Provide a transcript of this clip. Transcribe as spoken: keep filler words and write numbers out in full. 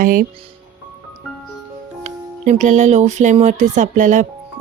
आहे. आणि आपल्याला लो फ्लेमवरतीच आपल्याला.